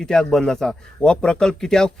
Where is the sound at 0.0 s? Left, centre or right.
Centre.